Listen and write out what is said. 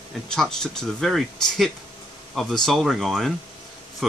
and touched it to the very tip of the soldering iron for